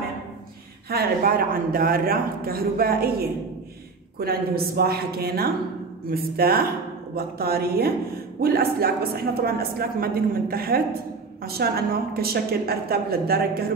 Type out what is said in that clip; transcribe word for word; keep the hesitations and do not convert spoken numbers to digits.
هاي عبارة عن دارة كهربائية. يكون عندي مصباح حكينا، مفتاح وبطارية والأسلاك، بس إحنا طبعا الأسلاك مادينهم من تحت عشان انه كشكل أرتب للدارة الكهربائية.